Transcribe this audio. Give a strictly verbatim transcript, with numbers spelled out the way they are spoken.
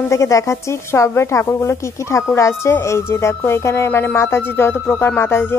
থেকে দেখাচ্ছি সব ঠাকুরগুলো কি কি ঠাকুর আছে। এই যে দেখো এখানে মানে মাতাজি, যত প্রকার মাতাজি।